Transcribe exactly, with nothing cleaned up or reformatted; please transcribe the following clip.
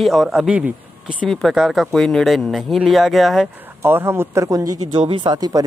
और अभी भी किसी भी प्रकार का कोई निर्णय नहीं लिया गया है। और हम उत्तर कुंजी की जो भी साथी।